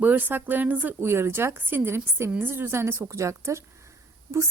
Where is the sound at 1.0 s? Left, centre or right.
Right.